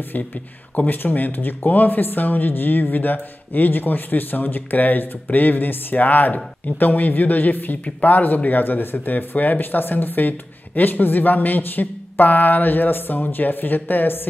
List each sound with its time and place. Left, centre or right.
0.8 s speech: left